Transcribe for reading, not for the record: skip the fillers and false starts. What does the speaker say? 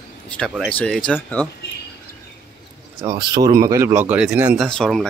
स्टाफहरू आइसकेको छ हो। सोरुममा कहिले भ्लग गरेको थिइनँ, अन्त सरम।